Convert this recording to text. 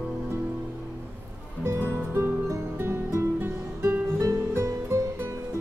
(no speech)